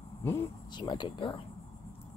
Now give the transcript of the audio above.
She my good girl.